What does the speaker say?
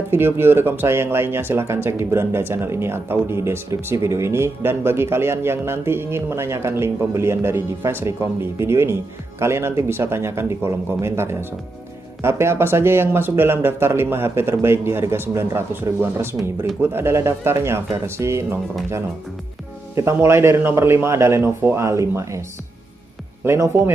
Video-video rekom saya yang lainnya silahkan cek di beranda channel ini atau di deskripsi video ini. Dan bagi kalian yang nanti ingin menanyakan link pembelian dari device Recom di video ini, kalian nanti bisa tanyakan di kolom komentar ya sob. HP apa saja yang masuk dalam daftar 5 HP terbaik di harga 900 ribuan resmi? Berikut adalah daftarnya versi Nongkrong Channel. Kita mulai dari nomor 5, ada Lenovo A5s. Lenovo.